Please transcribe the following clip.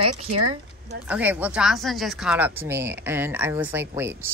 Quick here. Okay, well, Jocelyn just caught up to me and I was like, wait,